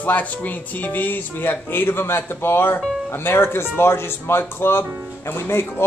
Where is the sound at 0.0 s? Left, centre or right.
Left.